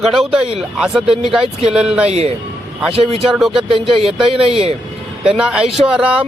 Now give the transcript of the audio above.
घडवता येईल असं त्यांनी काहीच केलेलं नाही आहे. असे विचार डोक्यात त्यांच्या येतही नाही आहे. त्यांना ऐशो आराम.